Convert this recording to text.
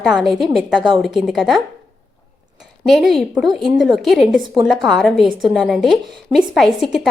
అనేది మెత్తగా ఉడికింది కదా. నేను ఇప్పుడు ఇందులోకి 2 స్పూన్ల కారం వేస్తున్నానండి. మీ స్పైసీకి